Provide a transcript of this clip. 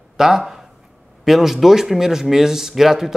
tá? Pelos 2 primeiros meses gratuitamente.